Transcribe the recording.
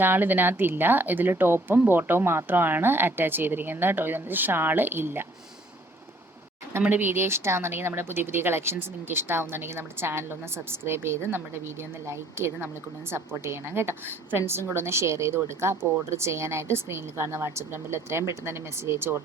Shawl ഇതിനകത്തില്ല. ഇതിൽ ടോപ്പും ബോട്ടവും മാത്രമാണ് അറ്റാച്ച് ചെയ്തിരിക്കുന്നത് കേട്ടോ. ഇതിനകത്ത് ഷാള് ഇല്ല. നമ്മുടെ വീഡിയോ ഇഷ്ടമാണെന്നുണ്ടെങ്കിൽ, നമ്മുടെ പുതിയ പുതിയ കളക്ഷൻസ് നിങ്ങൾക്ക് ഇഷ്ടമാവുന്നുണ്ടെങ്കിൽ നമ്മുടെ ചാനലൊന്ന് സബ്സ്ക്രൈബ് ചെയ്ത് നമ്മുടെ വീഡിയോ ഒന്ന് ലൈക്ക് ചെയ്ത് നമ്മളെ കൊണ്ടൊന്ന് സപ്പോർട്ട് ചെയ്യണം കേട്ടോ. ഫ്രണ്ട്സിനും കൂടെ ഒന്ന് ഷെയർ ചെയ്ത് കൊടുക്കുക. അപ്പോൾ ഓർഡർ ചെയ്യാനായിട്ട് സ്ക്രീനിൽ കാണുന്ന വാട്സപ്പ് നമ്പറിൽ എത്രയും പെട്ടെന്ന് തന്നെ മെസ്സേജ് അയച്ച് ഓർഡർ.